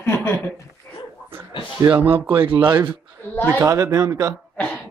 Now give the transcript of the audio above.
ये हम आपको एक लाइव दिखा देते हैं उनका।